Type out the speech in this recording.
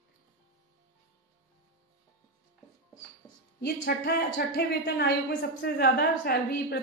ये छठे वेतन आयोग में सबसे ज़्यादा सैलरी।